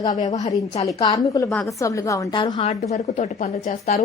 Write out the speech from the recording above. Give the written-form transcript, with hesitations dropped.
వ్యవహరించాలి. కార్మికులు భాగస్వాములుగా ఉంటారు. హార్డ్ వర్క్ తోటి పనులు చేస్తారు.